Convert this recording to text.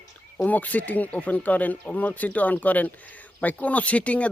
অমুক sitting open করেন, অমুক সিটিং অন করেন, ভাই কোনো সিটিংয়ে।